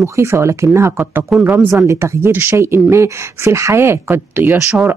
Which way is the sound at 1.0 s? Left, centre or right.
Right.